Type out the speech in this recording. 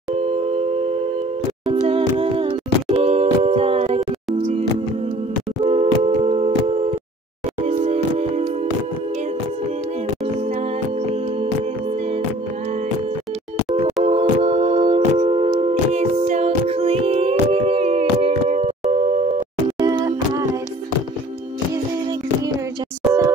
Lots of things I can do. Isn't it this not clean? Isn't right? Cold is so clear. The eyes, isn't it clear? Just stop.